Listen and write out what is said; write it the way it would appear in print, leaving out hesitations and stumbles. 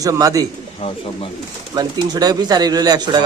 সব মাদি? হ্যাঁ, সব মাদি। মানে 300 টাকা পিস, আর এগুলো হলো 100 টাকা।